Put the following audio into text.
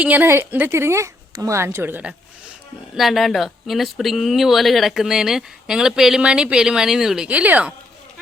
ഇങ്ങനെ എന്താ തിരിഞ്ഞേ നമ്മ കാണിച്ചു കൊടുക്കട്ടെ. കണ്ടോ, ഇങ്ങനെ സ്പ്രിങ് പോലെ കിടക്കുന്നതിന് ഞങ്ങൾ പേളിമാണി പേളിമാണി എന്ന് വിളിക്കും ഇല്ലയോ?